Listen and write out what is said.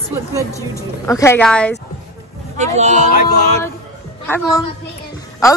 With good juju. Okay, guys. Hey, vlog. Hi, vlog. Hi, vlog. Oh.